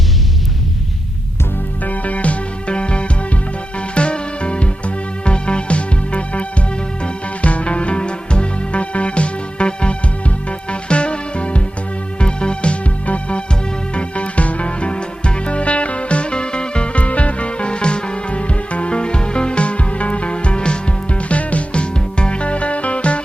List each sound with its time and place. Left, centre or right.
1.8 s music: left
13.9 s music: left